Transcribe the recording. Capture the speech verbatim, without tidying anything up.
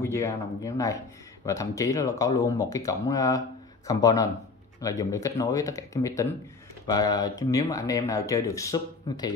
vê giê a nằm như thế này, và thậm chí là có luôn một cái cổng uh, component là dùng để kết nối với tất cả cái máy tính. Và nếu mà anh em nào chơi được sub thì.